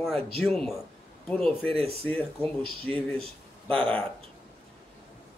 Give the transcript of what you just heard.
A Dilma por oferecer combustíveis baratos.